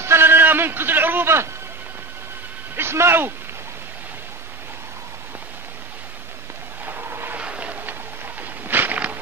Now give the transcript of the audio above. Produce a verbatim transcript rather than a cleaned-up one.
لنا منقذ العروبة. اسمعوا.